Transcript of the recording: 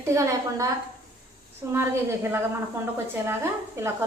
గట్టిగా లేకుండా సుమారుగా ఇలాగ మన కుండకు వచ్చేలాగా ఇలా.